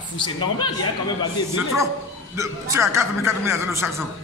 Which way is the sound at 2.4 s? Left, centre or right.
Centre.